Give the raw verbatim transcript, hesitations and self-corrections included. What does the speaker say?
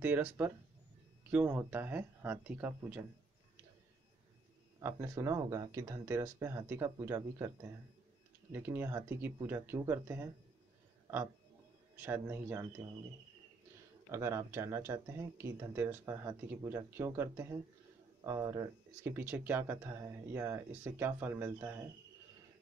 धनतेरस पर क्यों होता है हाथी का पूजन? आपने सुना होगा कि धनतेरस पे हाथी का पूजा भी करते हैं, लेकिन यह हाथी की पूजा क्यों करते हैं आप शायद नहीं जानते होंगे। अगर आप जानना चाहते हैं कि धनतेरस पर हाथी की पूजा क्यों करते हैं और इसके पीछे क्या कथा है या इससे क्या फल मिलता है,